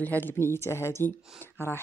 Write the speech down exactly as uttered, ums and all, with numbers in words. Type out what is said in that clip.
لهاد البنيته هادي راه.